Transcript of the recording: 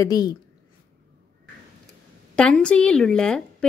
தஞ்சையிலுள்ள.